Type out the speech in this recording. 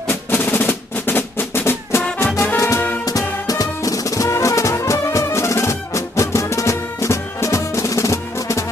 (no speech)